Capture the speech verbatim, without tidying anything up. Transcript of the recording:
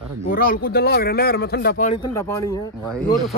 वो राहुल कूदन लाग रहा नहर में, ठंडा पानी ठंडा पानी है। भाई। वो तो।